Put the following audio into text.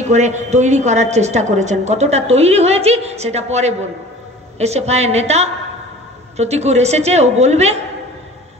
করে তৈরি করার চেষ্টা করেছেন। কতটা তৈরি হয়েছি সেটা পরে বলবো। এসএফআই নেতা প্রতিকূল এসেছে, ও বলবে।